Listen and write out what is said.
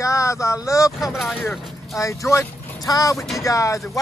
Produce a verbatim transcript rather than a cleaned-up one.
Guys, I love coming out here. I enjoy time with you guys. And